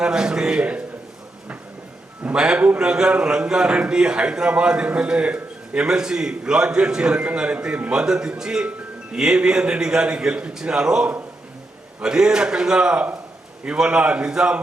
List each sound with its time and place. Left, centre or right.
0.0 s a man's voice: centre
2.3 s a man's voice: centre